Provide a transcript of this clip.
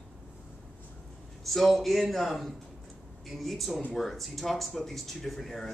So in Yeats' own words, he talks about these two different eras.